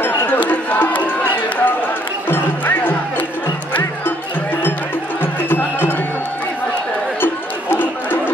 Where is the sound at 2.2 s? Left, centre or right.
Left.